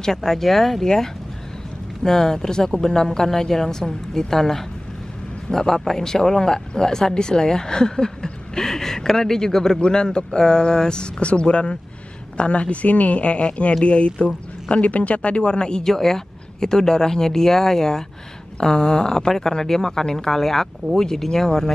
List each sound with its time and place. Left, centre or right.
0.0 s speech: centre